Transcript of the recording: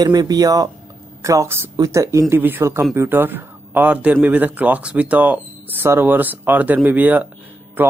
There may be a clocks with the individual computer, or there may be the clocks with the servers, or there may be a clock.